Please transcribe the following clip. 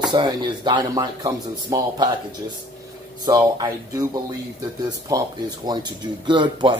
Saying is Dynomite comes in small packages, so I do believe that this pump is going to do good. But